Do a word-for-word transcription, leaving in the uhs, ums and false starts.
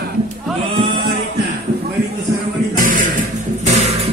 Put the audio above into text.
Oh, Rita, kembali ke Sarah Wanita.